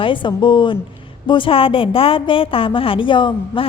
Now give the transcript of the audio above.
สมบูรณ์ บูชาเด่นด้านเมตตามหานิยมมหา